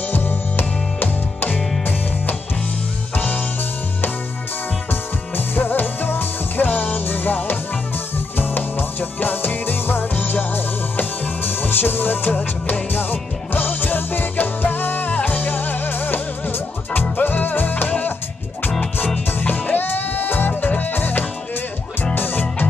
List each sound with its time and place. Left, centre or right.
0.1 s music: left
5.5 s music: left
6.7 s music: left
7.1 s music: left
19.4 s music: left